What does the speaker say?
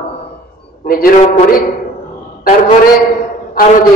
নিজেরাও করি, তারপরে আরো যে।